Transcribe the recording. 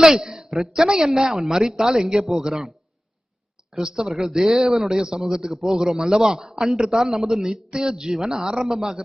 பிரச்சனை என்ன? அவன் மரித்தால் எங்கே போகிறான்? கிறிஸ்தவர்கள் தேவனுடைய சமூகத்துக்கு போகிறோம் அல்லவா? அன்று தான் நமது நித்திய ஜீவன் ஆரம்பமாக.